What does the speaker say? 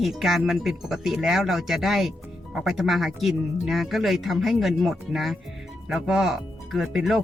เหตุการณ์มันเป็นปกติแล้วเราจะได้ออกไปทำมาหากินนะก็เลยทำให้เงินหมดนะ แล้วก็เกิดเป็นโรค